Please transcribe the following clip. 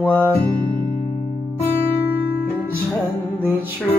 หวัง ฉันได้ช่